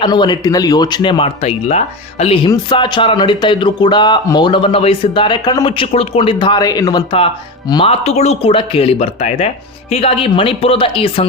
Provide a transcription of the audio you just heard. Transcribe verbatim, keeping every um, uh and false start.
ಅನ್ನುವ ನಿಟ್ಟಿನಲ್ಲಿ ಯೋಚನೆ ಮಾಡ್ತಾ ಇಲ್ಲ. ಅಲ್ಲಿ ಹಿಂಸಾಚಾರ ನಡೀತಾ ಇದ್ರು ಕೂಡ ಮೌನವನ್ನು ವಹಿಸಿದ್ದಾರೆ, ಕಣ್ಮುಚ್ಚಿ ಕುಳಿತುಕೊಂಡಿದ್ದಾರೆ ಎನ್ನುವಂಥ ಮಾತುಗಳು ಕೂಡ ಕೇಳಿ ಬರ್ತಾ ಇದೆ. ಹೀಗಾಗಿ ಮಣಿಪುರದ ಈ.